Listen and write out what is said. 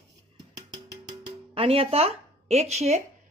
आणि आता 1 शेर.